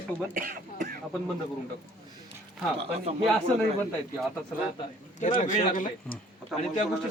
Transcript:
सोबत आपण बंद करून टाकू. हा, पण हे असं नाही म्हणता येत की आता चला, आता त्याला वेळ लागतोय आणि त्या गोष्टी.